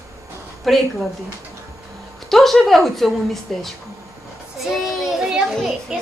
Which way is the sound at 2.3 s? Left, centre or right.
Centre.